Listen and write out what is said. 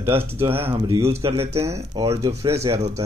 Dust जो है हम रीयूज कर लेते हैं और जो फ्रेश एयर होता है।